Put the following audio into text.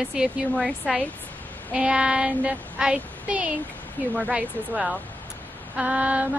See a few more sights and I think a few more bites as well.